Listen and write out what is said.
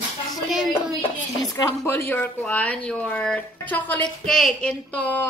Scramble your kuan, your chocolate cake into